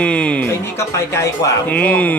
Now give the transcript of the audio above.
ไอ้นี่ก็ไปไกลกว่า อืม